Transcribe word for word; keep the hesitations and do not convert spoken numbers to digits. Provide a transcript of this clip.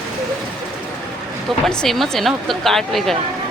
तो पण सेमच आहे ना, फक्त काठ वेगळा आहे.